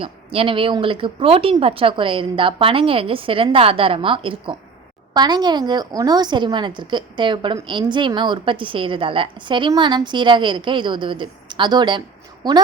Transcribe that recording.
எனவே உங்களுக்கு புரோட்டீன் பற்றாக்குறை இருந்தால் பனங்கிழங்கு சிறந்த ஆதாரமாக இருக்கும். பனங்கிழங்கு உணவு செரிமானத்திற்கு தேவைப்படும் என்சைமை உற்பத்தி செய்கிறதால செரிமானம் சீராக இருக்க இது உதவுது. அதோட உணவு.